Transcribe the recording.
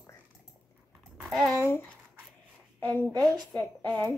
And they said and.